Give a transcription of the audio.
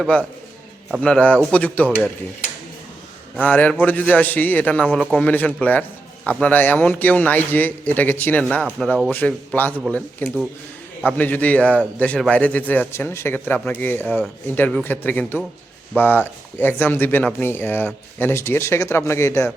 বা আপনার উপযুক্ত হবে আর কি। আর এরপরে যদি আসি, এটার নাম হলো কম্বিনেশন প্লেয়ার। আপনারা এমন কেউ নাই যে এটাকে চিনেন না, আপনারা অবশ্যই প্লাস বলেন, কিন্তু আপনি যদি দেশের বাইরে যেতে যাচ্ছেন সেক্ষেত্রে আপনাকে ইন্টারভিউ ক্ষেত্রে কিন্তু বা এক্সাম দিবেন আপনি এনএসডি এর, সেক্ষেত্রে আপনাকে এটা।